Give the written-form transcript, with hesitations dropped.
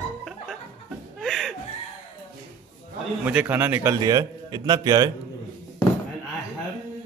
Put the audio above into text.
मुझे खाना निकाल दिया है, इतना प्यार। And I have.